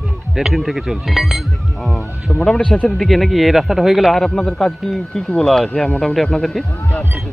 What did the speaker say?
1.5 দিন থেকে চলছে। ও, তো মোটামুটি শেষের দিকে নাকি এই রাস্তাটা হয়ে গেল? আর আপনাদের কাজ কি কি কি বলা আছে আর মোটামুটি আপনাদেরকে?